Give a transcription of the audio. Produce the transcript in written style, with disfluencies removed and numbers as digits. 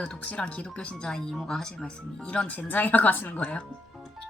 독실한 기독교 신자인 이모가 하실 말씀이 이런 젠장이라고 하시는 거예요?